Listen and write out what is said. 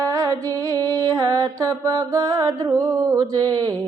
હાથ પગ ધ્રુજે.